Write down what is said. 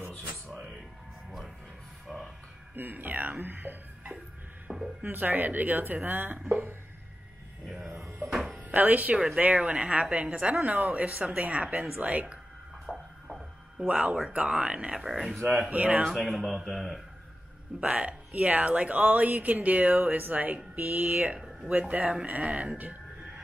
It was just like, what the fuck? Yeah. I'm sorry I had to go through that. Yeah. But at least you were there when it happened, because I don't know if something happens like while we're gone ever. Exactly. I You know? was thinking about that. But yeah, like all you can do is like be with them and